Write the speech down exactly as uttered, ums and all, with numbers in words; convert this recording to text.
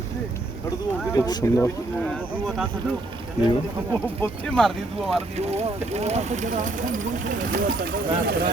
খুব সুন্দর ভিউ। মার দি।